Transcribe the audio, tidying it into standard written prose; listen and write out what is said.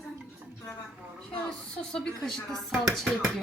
Şöyle sosa bir kaşık da salça ekliyorum.